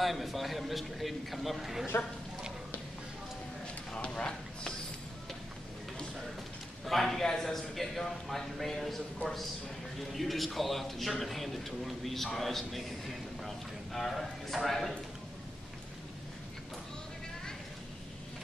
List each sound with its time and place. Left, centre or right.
0.0 s a man's voice: centre
3.9 s a sound: left
6.9 s a man's voice: centre
13.9 s a man's voice: centre